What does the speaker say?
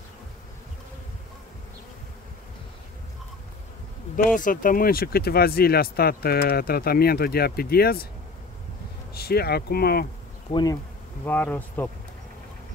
2 săptămâni și câteva zile a stat tratamentul de apidez și acum punem Varostop.